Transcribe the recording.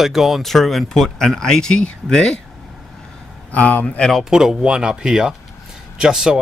Gone through and put an 80 there, and I'll put a 1 up here just so